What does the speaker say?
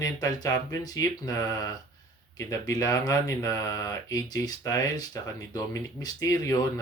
Championship na kinabilangan ni na AJ Styles tsaka ni Dominik Mysterio.